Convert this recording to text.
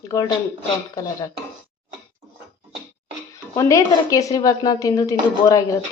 Golden brown colour ಆಗಿ. ಒಂದೇ ಥರ ಕೇಸರಿ ಭಾತ್ನ ತಿಂದು ತಿಂದು ಬೋರ್ ಆಗಿರುತ್ತೆ.